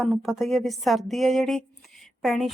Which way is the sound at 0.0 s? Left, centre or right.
Centre.